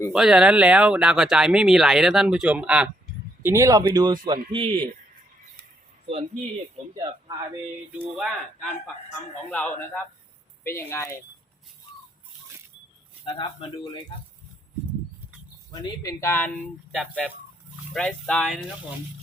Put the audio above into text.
เพราะฉะนั้นแล้วดาวกระจายไม่มีไหลนะท่านผู้ชมอ่ะทีนี้เราไปดูส่วนที่ผมจะพาไปดูว่าการปักชำของเรานะครับ เป็นยังไง นะครับ มาดูเลยครับ วันนี้เป็นการจัดแบบไลฟ์สไตล์นะครับผม